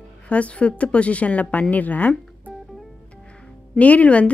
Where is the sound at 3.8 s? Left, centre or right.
Left.